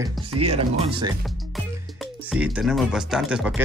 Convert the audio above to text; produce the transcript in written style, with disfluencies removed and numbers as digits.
Sí, eran 11. Sí, tenemos bastantes paquetes.